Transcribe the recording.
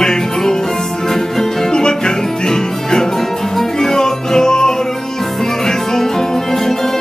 Lembrou-se de uma cantiga que outrora o sorrisou.